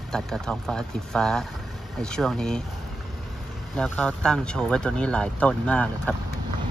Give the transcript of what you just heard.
ตัดกับท้องฟ้าสีฟ้าในช่วงนี้ แล้วเขาตั้งโชว์ไว้ตรงนี้หลายต้นมากเลยครับ